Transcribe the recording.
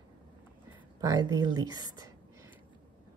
By the least.